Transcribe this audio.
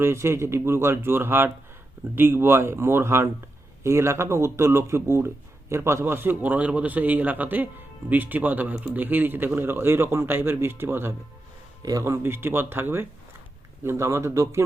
রয়েছে, যে ডিব্রুগড়, জোরহাট, ডিগবয়, মোরহাট এই এলাকা এবং উত্তর লক্ষ্মীপুর, এর পাশাপাশি অরুণাচল প্রদেশের এই এলাকাতে বৃষ্টিপাত হবে। একটু দেখিয়ে দিচ্ছি, দেখুন এইরকম টাইপের বৃষ্টিপাত হবে, এরকম বৃষ্টিপাত থাকবে। কিন্তু আমাদের দক্ষিণ।